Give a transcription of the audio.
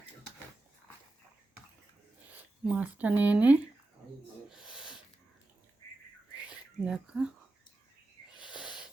মাছটা নিয়ে নিই, দেখো।